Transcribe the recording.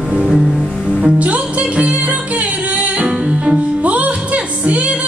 Yo te quiero querer, vos te has ido.